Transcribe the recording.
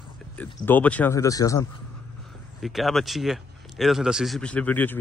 دو بچیاں تساں دسیا سن، اک اے بچی ہے، اے تساں دسی سی پچھلی ویڈیو چ وی۔